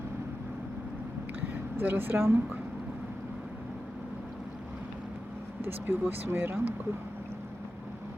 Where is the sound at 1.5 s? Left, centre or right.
Right.